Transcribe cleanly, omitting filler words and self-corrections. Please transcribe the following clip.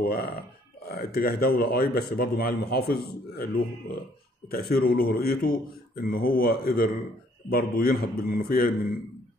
هو اتجاه دولة بس برضه مع المحافظ له تأثيره وله رؤيته ان هو قدر برضه ينهض بالمنوفية من.